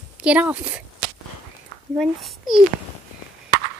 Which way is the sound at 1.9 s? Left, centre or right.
Centre.